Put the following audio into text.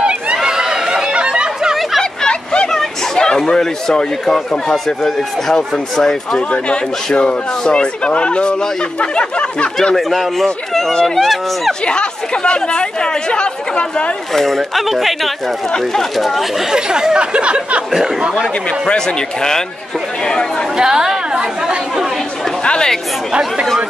I'm really sorry, you can't come past it. It's health and safety, they're not insured. Sorry. Oh no, like you've done it now, look. Oh no. She has to come out now, Gary. She has to come out now. Hang on a minute. I'm okay now. Be careful, please be careful. If you want to give me a present, you can. Yeah. Alex.